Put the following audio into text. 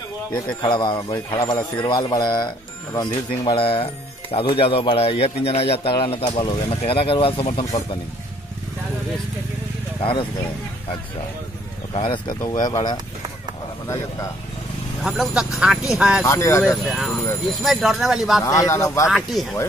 के खड़ा बा भाई, खड़ा बड़ा सिग्रीवाल बड़ा, रणधीर सिंह बड़ा, साधु यादव बड़ा, यह तीन जना या तगड़ा नेता बल हो गए। मैं केकरा करवा समर्थन करता नहीं? कांग्रेस का। अच्छा, तो कांग्रेस का तो वह बड़ा। हम लोग तो खाटी हैं शुरू से, हाँ। इसमें डरने वाली बात नहीं है, खाटी है। वही।